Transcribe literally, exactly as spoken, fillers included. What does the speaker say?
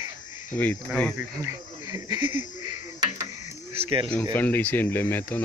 Wait, wait. Scale, scale. Foundation blo em ya tu.